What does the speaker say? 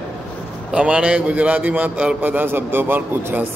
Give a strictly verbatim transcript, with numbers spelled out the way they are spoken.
તમારે ગુજરાતીમાં તળપદા શબ્દો પણ પૂછાશે.